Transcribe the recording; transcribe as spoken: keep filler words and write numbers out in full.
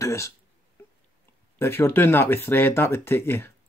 Do is, if you're doing that with thread, that would take you